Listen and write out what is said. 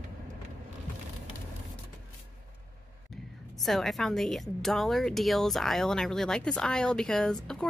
So I found the dollar deals aisle, and I really like this aisle because, of course,